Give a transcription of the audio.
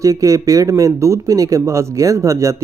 बच्चे के पेट में दूध पीने के बाद गैस भर जाती।